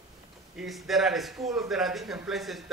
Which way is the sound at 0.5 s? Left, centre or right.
Centre.